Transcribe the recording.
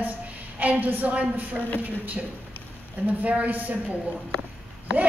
And designed the furniture too, and the very simple look.